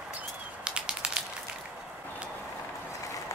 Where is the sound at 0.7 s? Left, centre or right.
Centre.